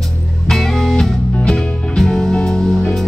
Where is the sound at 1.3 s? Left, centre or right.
Centre.